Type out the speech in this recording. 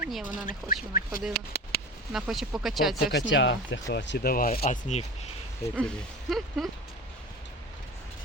Ні, вона не хоче, вона ходила. Вона хоче покачатися в снігу. Покачатися хоче, давай, а сніг. Дай тобі.